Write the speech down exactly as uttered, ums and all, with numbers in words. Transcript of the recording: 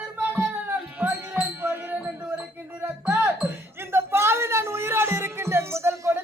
நான் போகிறேன் போகிறேன் என்று உரைக்கின்றீர். இந்த பாவி நான் உயிரோடு இருக்கின்றேன். முதல் கொடை.